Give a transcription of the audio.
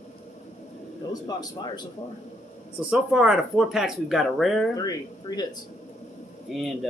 Those box fire so far. So far out of 4 packs, we've got a rare. Three hits. And